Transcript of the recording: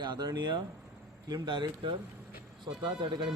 आदरणीय film director स्वतः त्या ठिकाणी.